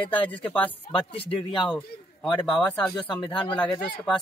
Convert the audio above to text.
है जिसके पास 32 डिग्रियां हो। हमारे बाबा साहब जो संविधान बना गए थे उसके पास।